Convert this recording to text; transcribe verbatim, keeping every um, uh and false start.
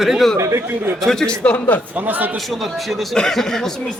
Oğlum bebek yoruyor. Ben Çocuk değil. standart. Bana sataşıyorlar, bir şey desene. Sen de nasıl Mesut?